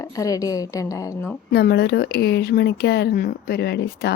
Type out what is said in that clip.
Ready ആയിട്ടുണ്ടായിരുന്നു. നമ്മളൊരു 7 മണിക്കായിരുന്നു പരിപാടി സ്റ്റാർട്ട്.